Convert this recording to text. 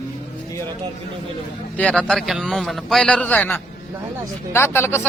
13 तारखेला 9 महिना. पहिला रोज आहे ना? दाताला कसं?